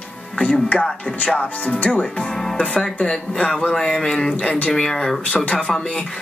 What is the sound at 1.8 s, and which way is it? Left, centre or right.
Speech, left.